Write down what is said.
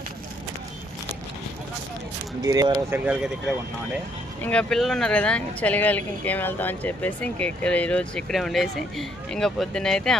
ఇంక చలిగాలికి అయితే ఇక్కడే ఉంటున్నామండి. ఇంకా పిల్లలు ఉన్నారు కదా, చలిగాలికి ఇంకేం వెళ్తాం అని చెప్పేసి ఇంక ఇక్కడ ఈరోజు ఇక్కడే ఉండేసి ఇంకా పొద్దునైతే.